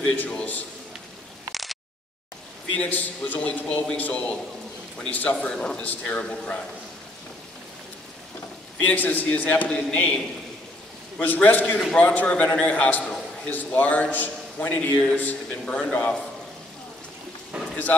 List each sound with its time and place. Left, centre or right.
0.1 s a man's voice: centre
1.5 s a sound: centre
2.7 s a man's voice: left
8.8 s a man's voice: left
9.7 s a man's voice: centre
17.5 s a sound: centre